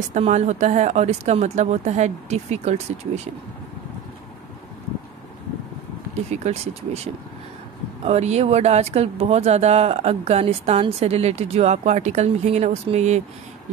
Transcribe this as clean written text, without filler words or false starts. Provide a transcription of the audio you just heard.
इस्तेमाल होता है और इसका मतलब होता है difficult situation, difficult situation. और ये वर्ड आजकल बहुत ज़्यादा अफ़गानिस्तान से रिलेटेड जो आपको आर्टिकल मिलेंगे ना, उसमें ये।